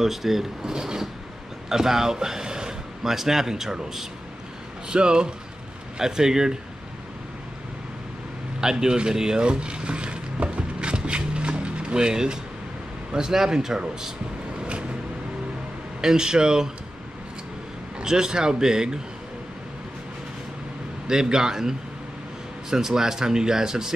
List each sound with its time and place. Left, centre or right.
0.0 s speech: centre
4.8 s speech: right
8.5 s mechanisms: centre
13.1 s speech: centre
14.6 s vehicle: right
16.0 s speech: centre
18.0 s speech: centre
21.1 s speech: centre